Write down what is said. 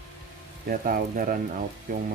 Tinatawag na run out yung